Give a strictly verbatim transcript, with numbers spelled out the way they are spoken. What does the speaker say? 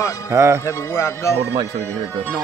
Huh? Everywhere I go. Hold the mic so we can hear it good. You know.